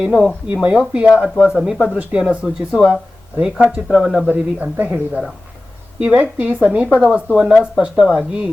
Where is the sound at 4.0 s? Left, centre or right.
Centre.